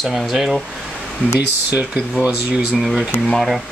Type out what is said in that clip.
This circuit was used in the working model.